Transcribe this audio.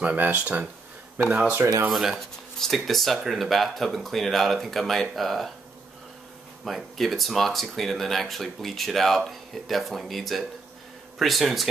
My mash tun. I'm in the house right now. I'm gonna stick this sucker in the bathtub and clean it out. I think I might give it some OxiClean and then actually bleach it out. It definitely needs it. Pretty soon it's